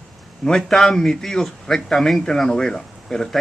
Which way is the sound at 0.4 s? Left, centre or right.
Centre.